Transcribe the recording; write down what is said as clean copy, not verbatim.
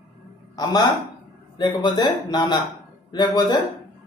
అమ్మ లేకపోతే నాన్న లేకపోతే.